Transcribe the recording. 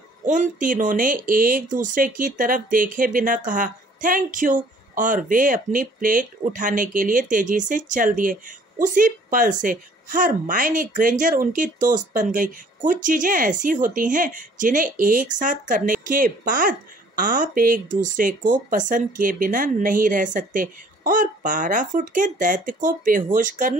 उन तीनों ने एक दूसरे की तरफ देखे बिना कहा, thank you, और वे अपनी प्लेट उठाने के लिए तेजी से चल दिए। उसी पल से हरमाइनी ग्रेंजर उनकी दोस्त बन गई। कुछ चीज़ें ऐसी होती हैं जिन्हें एक साथ करने के बाद आप एक दूसरे को पसंद किए बिना नहीं रह सकते। और 12 फुट के दैत्य को बेहोश करना।